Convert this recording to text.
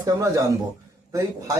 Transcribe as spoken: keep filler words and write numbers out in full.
আমরা জানবো। তো এই।